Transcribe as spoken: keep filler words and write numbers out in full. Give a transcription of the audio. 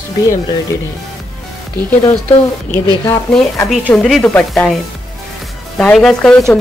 भी एम्ब्रॉयडर्ड है। ठीक है दोस्तों, ये देखा आपने। अभी चुंदरी दुपट्टा है, ढाई गज का ये।